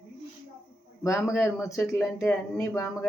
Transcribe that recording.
బామ్మగారి ముచ్చట్లు అంటే అన్నీ బామ్మగారు.